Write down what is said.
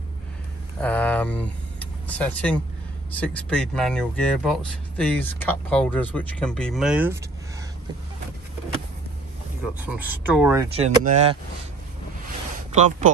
Setting, 6-speed manual gearbox. These cup holders which can be moved. You've got some storage in there. Glove box.